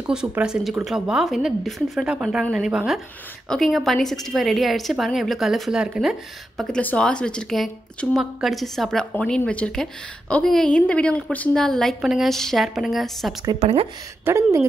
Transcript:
சூப்பராக செஞ்சு கொடுக்கலாம். வா, என்ன டிஃப்ரெண்ட் டிஃப்ரெண்ட்டாக பண்ணுறாங்கன்னு நினைப்பாங்க. ஓகேங்க, பன்னீர் 65 ரெடி ஆகிடுச்சு. பாருங்கள் எவ்வளோ கலர்ஃபுல்லாக இருக்குன்னு. பக்கத்தில் சாஸ் வச்சுருக்கேன், சும்மா கடிச்சு சாப்பிட ஆனியன் வச்சுருக்கேன். ஓகேங்க, இந்த வீடியோ உங்களுக்கு பிடிச்சிருந்தா லைக் பண்ணுங்கள், ஷேர் பண்ணுங்கள், சப்ஸ்கிரைப் பண்ணுங்கள். தொடர்ந்து.